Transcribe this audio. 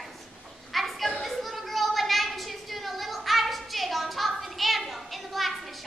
I discovered this little girl one night when she was doing a little Irish jig on top of an anvil in the blacksmith shop.